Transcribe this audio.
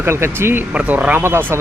மக்கள் கட்சி மருத்துவர் ராமதாஸ்.